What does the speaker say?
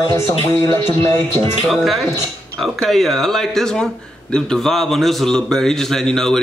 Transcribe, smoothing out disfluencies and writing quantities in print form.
And some weed like Jamaicans. Okay, yeah, I like this one. The vibe on this is a little better. He just letting you know what